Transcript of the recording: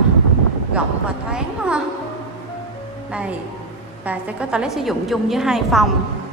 Rộng và thoáng ha. Đây, và sẽ có toilet sử dụng chung với hai phòng.